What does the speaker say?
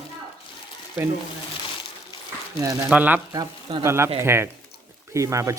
เป็น เนี่ยนะ ต้อนรับ ครับ ต้อนรับแขกที่มาประ